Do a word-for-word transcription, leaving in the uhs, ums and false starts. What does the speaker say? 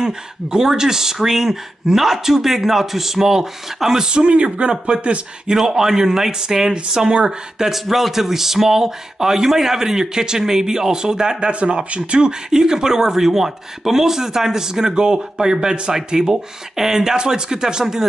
Gorgeous screen, not too big, not too small. I'm assuming you're gonna put this, you know, on your nightstand somewhere that's relatively small. Uh, you might have it in your kitchen maybe also. That, that's an option too. You can put it wherever you want. But most of the time, this is gonna go by your bedside table. And that's why it's good to have something that's